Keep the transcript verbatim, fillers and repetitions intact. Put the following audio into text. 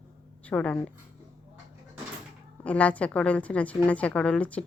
చూడండి, ఇలా చెకోడీలు, చిన్న చిన్న చెకోడీలు.